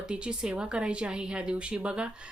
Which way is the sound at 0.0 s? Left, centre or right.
Centre.